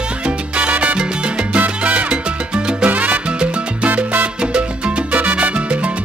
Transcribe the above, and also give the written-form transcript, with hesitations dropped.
(no speech)